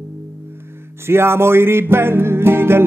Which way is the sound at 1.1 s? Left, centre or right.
Right.